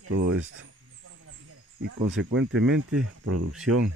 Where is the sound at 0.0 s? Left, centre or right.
Right.